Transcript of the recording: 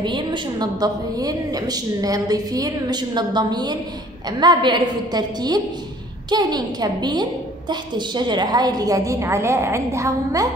مش منظفين، مش نظيفين، مش منظمين، ما بيعرفوا الترتيب. كاينين كابين تحت الشجرة هاي اللي قاعدين على عندها هم.